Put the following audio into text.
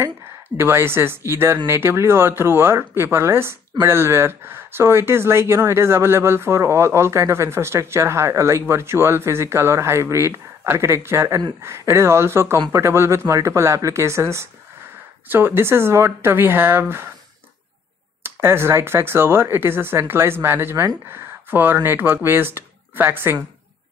Devices, either natively or through our paperless middleware. So it is like, you know, it is available for all kind of infrastructure, like virtual, physical or hybrid architecture, and it is also compatible with multiple applications. So this is what we have as RightFax server. It is a centralized management for network based faxing.